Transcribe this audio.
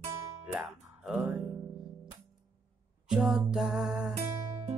làm hơi cho ta.